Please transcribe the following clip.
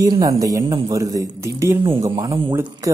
திடீர்னு அந்த எண்ணம் வருது, திடீர்னு உங்க மனம் முழுக்க.